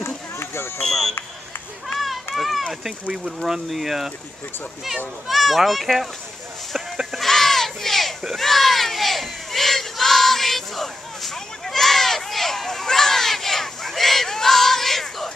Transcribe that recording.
He's got to come out. I think we would run the if he picks up Ebola. Wildcat. Pass it, run it, move the ball and score. Pass it, run it, move the ball and score.